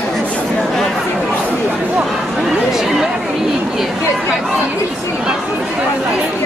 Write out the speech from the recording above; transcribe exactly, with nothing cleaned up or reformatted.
Лучший мэр Риги.